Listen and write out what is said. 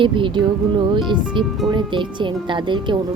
ভিডিওগুলো স্কিপ করে দেখছেন তাদেরকে অনুরোধ।